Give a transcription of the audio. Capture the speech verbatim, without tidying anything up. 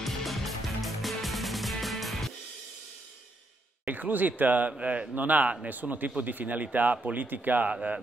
Il Clusit eh, non ha nessun tipo di finalità politica eh,